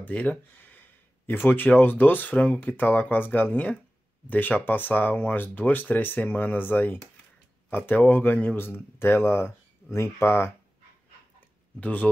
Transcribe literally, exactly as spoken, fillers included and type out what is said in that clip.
E vou tirar os dois frangos que tá lá com as galinhas. Deixar passar umas duas, três semanas aí, até o organismo dela limpar dos